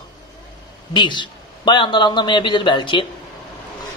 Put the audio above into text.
Bir. Bayanlar anlamayabilir belki.